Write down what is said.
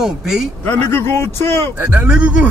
Gonna bait. That nigga gonna tell. That nigga gonna.